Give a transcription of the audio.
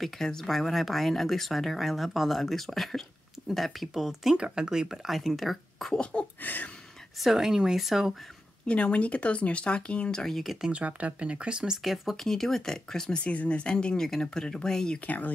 because why would I buy an ugly sweater? I love all the ugly sweaters that people think are ugly, but I think they're cool. So anyway, so, you know, when you get those in your stockings or you get things wrapped up in a Christmas gift, what can you do with it? Christmas season is ending. You're going to put it away. You can't really